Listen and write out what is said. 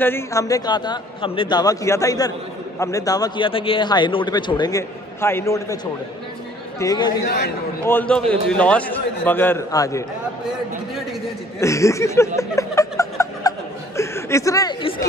जी हमने कहा था, हमने दावा किया था इधर, हमने दावा किया था कि ये हाई नोट पे छोड़ेंगे, हाई नोट पे छोड़े, ठीक है जी। Although we lost, मगर आज इसने इसकी।